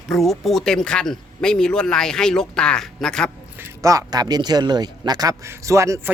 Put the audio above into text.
หรูปูเต็มคัน ไม่มีลวดลายให้ลกตานะครับ ก็กราบเรียนเชิญเลยนะครับ ส่วน